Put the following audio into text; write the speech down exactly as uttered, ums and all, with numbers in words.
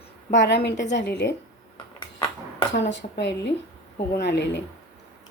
बारा मिनटं झालेली आहेत. छान अशा आपल्या इडली फुगून आलेली आहे.